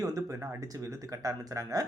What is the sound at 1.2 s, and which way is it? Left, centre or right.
Speech, right.